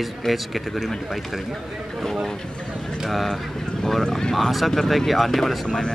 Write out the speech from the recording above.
Age category में divide करेंगे। तो और हम आशा करते हैं कि आने वाले समय में।